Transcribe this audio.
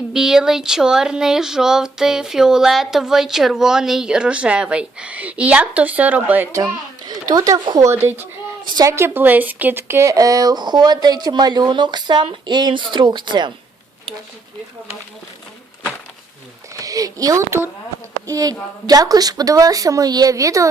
Білий, чорний, жовтий, фіолетовий, червоний, рожевий. І як то все робити? Тут входить всякі блискітки, входить малюнок сам і інструкція. І отут. І дякую, що подивилися моє відео.